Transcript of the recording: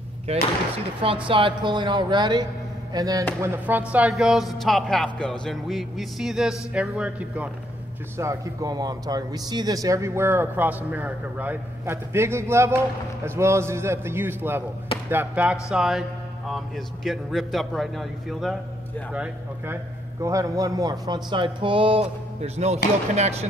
Okay, you can see the front side pulling already. And then when the front side goes, the top half goes. And we see this everywhere. Keep going. Just keep going while I'm talking. We see this everywhere across America, right? At the big league level, as well as at the youth level. That backside is getting ripped up right now. You feel that? Yeah. Right? Okay. Go ahead and one more. Front side pull. There's no heel connection.